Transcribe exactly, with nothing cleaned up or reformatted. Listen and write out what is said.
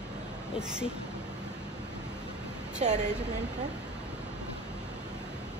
सी अच्छा अरेंजमेंट है।